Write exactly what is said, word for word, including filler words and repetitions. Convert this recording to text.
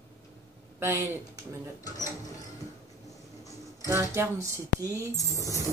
Ben, minute. Dans Carm City.